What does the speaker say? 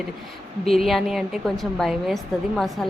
బిర్యానీ అంటే కొంచెం భయం వేస్తుంది, మసాలా.